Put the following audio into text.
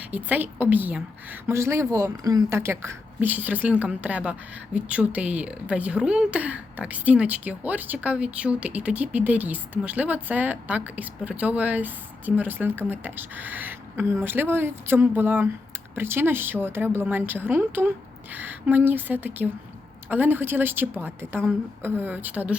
І цей об'єм. Можливо, так як більшість рослинкам треба відчути весь ґрунт, так, стіночки горщика відчути, і тоді піде ріст. Можливо, це так і спрацьовує з цими рослинками теж. Можливо, в цьому була причина, що треба було менше ґрунту мені все-таки, але не хотіла щіпати. Там чи та дуже.